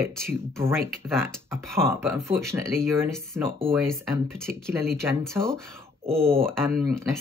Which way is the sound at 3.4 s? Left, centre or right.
Centre.